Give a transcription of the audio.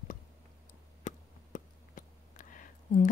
Un.